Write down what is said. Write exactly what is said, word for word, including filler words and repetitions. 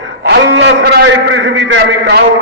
আল্লাহ ছাড়া এই পৃথিবীতে আমি কাউকে।